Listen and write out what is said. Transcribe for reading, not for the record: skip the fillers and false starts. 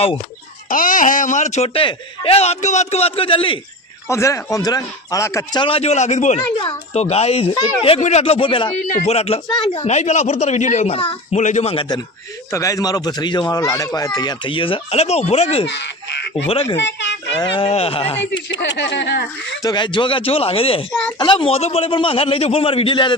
આવું. આ હે મારે છોટે. એ વાત કો, વાત કો, વાત કો, જલ્દી. ઓમ જરા, ઓમ જરા. આડા કચ્ચા જેવો લાગે છે, બોલ. તો ગાઈઝ, એક મિનિટ, આટલો ઉભો પેલા, ઉભો આટલો. નહીં, પેલા ઉભો, તારો વિડીયો લેવો મારે. હું લઈ જાઉં માંગા તને. તો ગાઈઝ, મારો ભત્રીજો, મારો લાડકવાય તૈયાર થઈ ગયો છે. અલે પણ ઉભો રાખ, ઉભો રાખ. આહા. તો ગાઈઝ, જો કા જો લાગે છે. અલે મોદો પડે પણ માંગા લઈ જાઉં, મારો વિડીયો લે.